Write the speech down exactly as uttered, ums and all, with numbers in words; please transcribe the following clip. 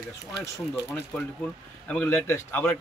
অনেক সুন্দর, অনেক কোয়ালিটিফুল এবং লেটেস্ট। আবার।